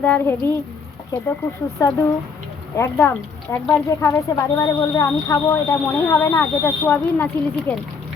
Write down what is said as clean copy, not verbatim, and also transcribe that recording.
Heavy, খেতে খুব সুস্বাদু একদম। একবার যে খাবে সে বারে বারে বলবে আমি খাবো। এটা মনেই হবে না যেটা সোয়াবিন না চিলি চিকেন।